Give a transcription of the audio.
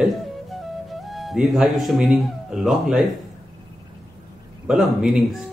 Health, Dirghayusha meaning a long life, Balam meaning